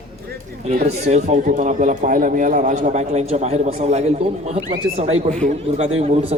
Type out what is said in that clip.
Raider self out होताना आपल्याला पाहायला मिळाला. राजला बॅकलाईनच्या बाहेर बसावं लागेल. दोन महत्वाचे चढाईपटू दुर्गादेवी मुरुड.